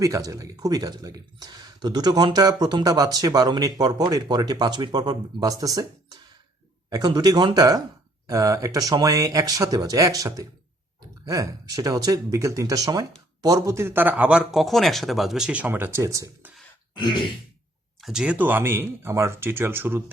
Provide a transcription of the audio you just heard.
কাজে লাগে, খুবই কাজে লাগে। তো দুটো ঘন্টা প্রথমটা বাজছে 12 মিনিট পর পর, এর পরেরটি 5 মিনিট পর পর বাজতেছে। এখন দুটি ঘন্টা একটা সময়ে একসাথে বাজে, একসাথে, হ্যাঁ, সেটা হচ্ছে বিকেল 3টার সময়। পরবর্তীতে তারা আবার কখন একসাথে বাজবে সেই সময়টা চেয়েছে। যেহেতু আমি আমার টিউটোরিয়াল শুরুতে